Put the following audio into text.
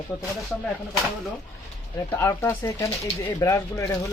তো তোমাদের সামনে এখন কথা হলো, একটা আরেকটা আছে এখানে, এই যে এই ব্রাশগুলো, এটা হলো।